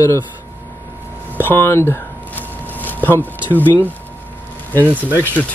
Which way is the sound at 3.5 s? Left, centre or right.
Left.